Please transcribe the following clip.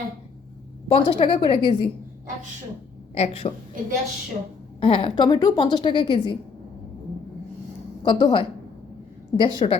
50 টাকা করে কেজি। 100। 100। 150। হ্যাঁ, টমেটো 50 টাকা কেজি। কত হয়? 150 টাকা।